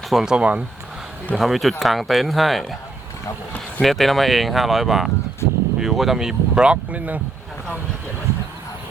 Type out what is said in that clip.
สวนสวรรค์เดี๋ยวเขามีจุดกลางเต็นท์ให้ เนี่ยเต็นท์เอามาเอง 500 บาท วิวก็จะมีบล็อกนิดนึง